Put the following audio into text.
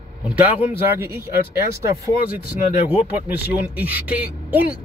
Und darum sage ich als erster Vorsitzender der Ruhrpott-Mission, ich stehe